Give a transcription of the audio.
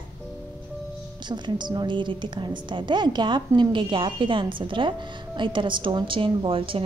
So friends ನೋಡಿ, ಈ ರೀತಿ ಕಾಣಿಸ್ತಾ ಇದೆ. ಗ್ಯಾಪ್ ನಿಮಗೆ ಗ್ಯಾಪ್ ಇದೆ ಅನಿಸಿದ್ರೆ ಈ ಥರ stone chain, ball chain.